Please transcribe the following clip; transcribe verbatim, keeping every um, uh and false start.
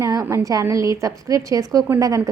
మన ఛానల్ని సబ్స్క్రైబ్ చేసుకోకుండా కనుక.